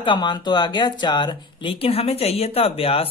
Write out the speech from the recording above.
का मान तो आ गया 4, लेकिन हमें चाहिए था व्यास।